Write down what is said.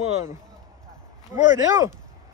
Mano. Mordeu?